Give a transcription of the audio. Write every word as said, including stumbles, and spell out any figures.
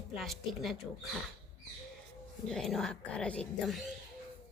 પ્લાસ્ટિકના ચોખા, જો એનો આકાર જ એકદમ.